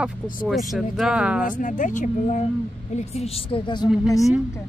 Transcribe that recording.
Травку косят, да. У нас на даче была электрическая газонокосилка.